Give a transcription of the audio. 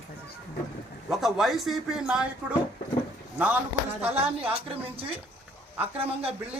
ఒక వైసీపీ నాయకుడు నాలుగురు స్థలాన్ని ఆక్రమించి అక్రమంగా బిల్డింగ్.